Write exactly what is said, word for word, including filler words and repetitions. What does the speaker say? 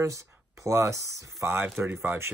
plus five thirty-five shares.